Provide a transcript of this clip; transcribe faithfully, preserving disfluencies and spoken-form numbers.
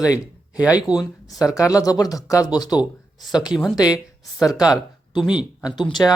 जाईल. हे ऐकून सरकारला जबर धक्काच बसतो. सखी म्हणते, सरकार, तुम्ही आणि तुमच्या.